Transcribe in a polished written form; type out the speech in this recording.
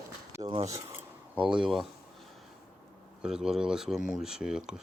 Це у нас олива перетворилась в емульсію якусь.